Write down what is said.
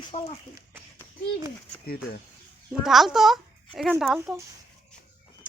কি রে? ঢাল তো, এখানে ঢাল তো।